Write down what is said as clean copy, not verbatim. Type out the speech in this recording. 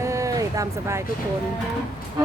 ย ตามสบายทุกคน